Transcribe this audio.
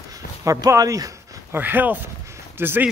Our body, our health, disease.